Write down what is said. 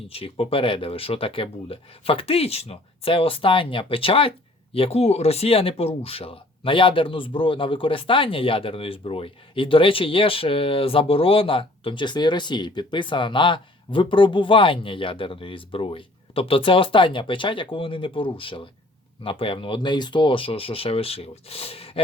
Їх попередили, що таке буде. Фактично, це остання печать, яку Росія не порушила на ядерну зброю, на використання ядерної зброї. І, до речі, є ж заборона, в тому числі і Росії, підписана на випробування ядерної зброї. Тобто це остання печать, яку вони не порушили. Напевно, одне із того, що ще лишилось.